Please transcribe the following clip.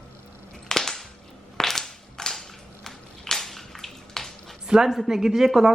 Slime setine gidecek olan